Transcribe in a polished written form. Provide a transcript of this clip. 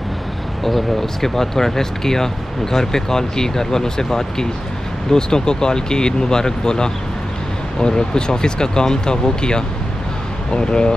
और उसके बाद थोड़ा रेस्ट किया, घर पे कॉल की, घर वालों से बात की, दोस्तों को कॉल की, ईद मुबारक बोला और कुछ ऑफिस का काम था वो किया। और।